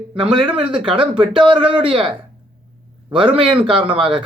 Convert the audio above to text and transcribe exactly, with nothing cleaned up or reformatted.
நம்மளிடமிருந்து கடன் பெற்றவர்களுடைய வறுமையின் காரணமாக.